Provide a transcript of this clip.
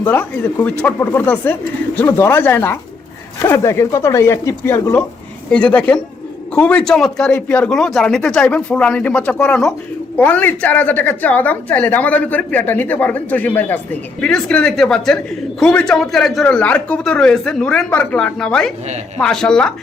বন্ধুরা, এই যে খুবই ছটপট করতেছে, আসলে ধরা যায় না। দেখেন কতটা অ্যাক্টিভ পেয়ারগুলো। এই যে দেখেন খুবই চমৎকার এই পেয়ারগুলো, যারা নিতে চাইবেন ফুল রানিং ডিম বাচ্চা করানো, অনলি 4000 টাকা চাওয়া দাম। চাইলে দামাদামি করে পেয়ারটা নিতে পারবেন জসিম ভাইয়ের কাছ থেকে। ভিডিও স্ক্রিনে দেখতে পাচ্ছেন খুবই চমৎকার এক জোড়া লার্ক কবুতর রয়েছে, নুরেনবার্গ লার্ক না ভাই? মাশাল্লাহ।